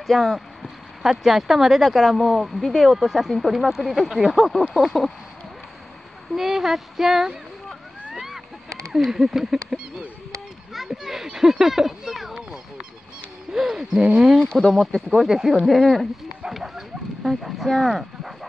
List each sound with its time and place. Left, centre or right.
0.0 s speech: centre
6.3 s speech: centre
8.1 s a sound: centre
8.9 s a child's voice: centre
14.4 s speech: centre
15.0 s speech: centre
16.4 s speech: centre